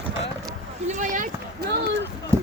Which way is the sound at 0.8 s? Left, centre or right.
Right.